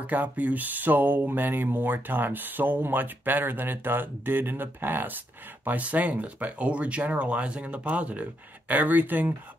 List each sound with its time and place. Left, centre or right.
0.0 s speech: right